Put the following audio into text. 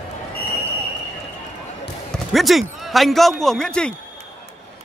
Nguyễn Trình, thành công của Nguyễn Trình.